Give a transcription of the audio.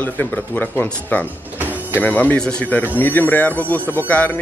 Temperatura konstant. Ke men bisa si ta medium rare bo gusta bo karni.